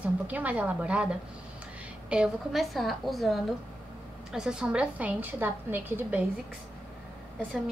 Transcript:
Um pouquinho mais elaborada, eu vou começar usando essa sombra Fenty da Naked Basics. Essa